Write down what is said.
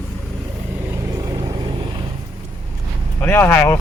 ตอนนี้เราถ่าย